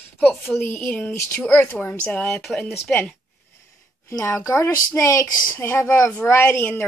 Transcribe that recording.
Hopefully eating these two earthworms that I put in this bin. Now, garter snakes, they have a variety in their